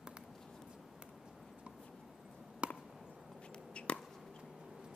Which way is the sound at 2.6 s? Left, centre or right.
Right.